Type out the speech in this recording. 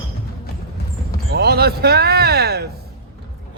아, nice 패스.